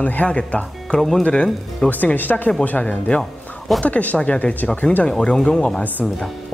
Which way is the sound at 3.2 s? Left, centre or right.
Centre.